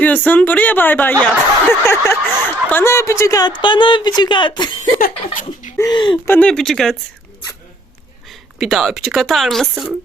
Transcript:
Yapıyorsun? Buraya bay bay yap. Bana öpücük at, bana öpücük at. Bana öpücük at. Bir daha öpücük atar mısın?